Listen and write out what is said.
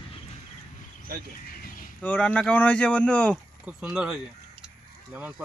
তাই তো। তো রান্না কেমন হয়েছে বন্ধু? খুব সুন্দর হয়েছে, যেমন।